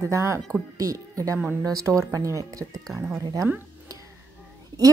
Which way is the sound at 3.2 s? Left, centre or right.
Right.